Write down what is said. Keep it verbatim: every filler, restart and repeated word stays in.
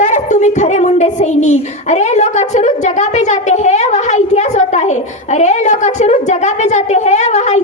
तरच तुम्ही खरे मुंडे सैनिक. अरे, लोग अक्सर उस जगह पे जाते हैं, वहाँ इतिहास होता है. अरे, लोग अक्सर उस जगह पे जाते हैं, वहाँ.